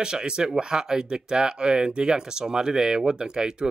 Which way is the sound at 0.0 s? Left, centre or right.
Centre.